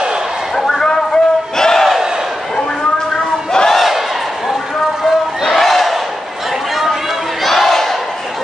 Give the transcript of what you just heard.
What we gonna vote? No! What we gonna do? What we gonna vote? No! What we gonna do?